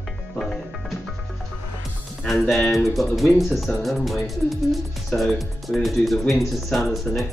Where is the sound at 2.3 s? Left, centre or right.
Centre.